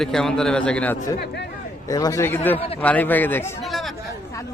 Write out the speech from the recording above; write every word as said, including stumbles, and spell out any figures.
কেমন দরে বেচা কিনা হচ্ছে। এ পাশে কিন্তু মানিক ভাইকে দেখছি।